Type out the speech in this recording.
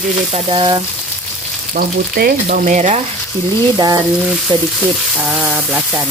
Daripada bawang putih, bawang merah, cili dan sedikit belacan.